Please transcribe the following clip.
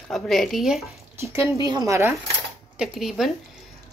अब रेडी है। चिकन भी हमारा तकरीबन।